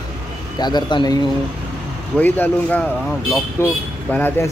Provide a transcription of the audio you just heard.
क्या करता नहीं हूँ वही डालूँगा। हाँ, व्लॉग तो बनाते हैं।